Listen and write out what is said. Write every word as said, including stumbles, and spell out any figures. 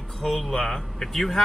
Cola. If you have